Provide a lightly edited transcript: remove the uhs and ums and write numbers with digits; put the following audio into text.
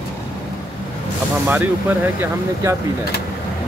अब हमारे ऊपर है कि हमने क्या पीना है।